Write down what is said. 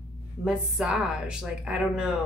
Massage, like, I don't know.